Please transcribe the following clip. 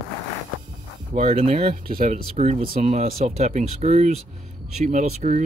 Wired in there, just have it screwed with some self-tapping screws, sheet metal screws.